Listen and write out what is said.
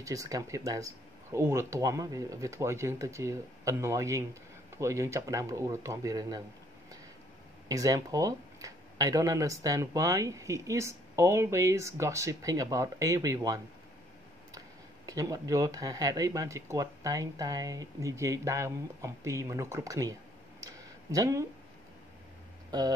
ជាសកម្មភាពដែលរអ៊ូរទាំវាធ្វើឲ្យយើងទៅជា annoying ធ្វើឲ្យយើងចាប់ផ្ដើមរអ៊ូរទាំពីរឿងហ្នឹង។ Example: I don't understand why he is always gossiping about everyone. ខ្ញុំអត់យល់ថាហេតុអីបានជាគាត់តែងតែនិយាយដើមអំពីមនុស្សគ្រប់គ្នាអញ្ចឹង។